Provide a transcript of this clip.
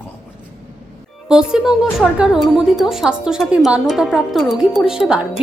পশ্চিমবঙ্গ সরকার অনুমোদিত স্বাস্থ্যসাথী মান্যতাপ্রাপ্ত রোগী পরিষেবার।